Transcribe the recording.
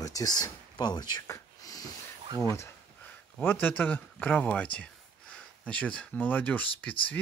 Из палочек. Вот. Вот это кровати. Значит, молодежь спит.